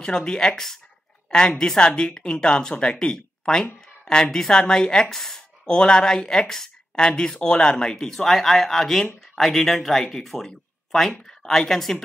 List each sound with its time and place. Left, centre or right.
0.0 s speech: centre
1.8 s speech: centre